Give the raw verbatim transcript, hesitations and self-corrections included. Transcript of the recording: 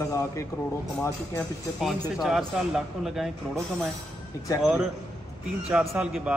लगा के करोड़ों कमा चुके हैं पिछले पाँच छः तीन से चार साल लाखों लगाएं, करोड़ों कमाएं। Exactly. और तीन चार साल के बाद।